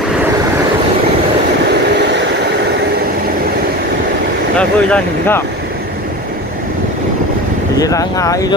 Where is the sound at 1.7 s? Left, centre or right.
Right.